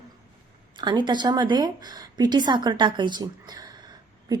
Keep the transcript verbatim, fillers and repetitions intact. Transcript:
आणि त्याच्यामध्ये पिठी साखर टाकायची.